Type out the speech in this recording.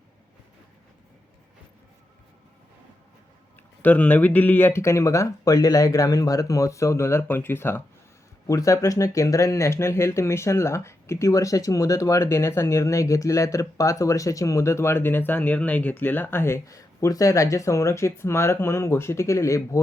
तर नवी दिल्ली या ठिकाणी बघा पडलेला आहे ग्रामीण भारत महोत्सव 2025 हा. पुढचा प्रश्न, केंद्राने नॅशनल हेल्थ मिशनला किती वर्षाची मुदतवाढ देण्याचा निर्णय घेतलेला आहे? तर 5 वर्षाची मुदतवाढ देण्याचा निर्णय घेतलेला आहे. पुढचा आहे, राज्य संरक्षित स्मारक म्हणून घोषित केलेले.